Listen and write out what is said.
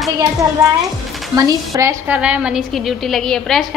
पे क्या चल रहा है? मनीष प्रेस कर रहा है, मनीष की ड्यूटी लगी है प्रेस।